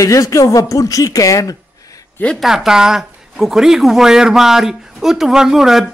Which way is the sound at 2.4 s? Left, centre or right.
Centre.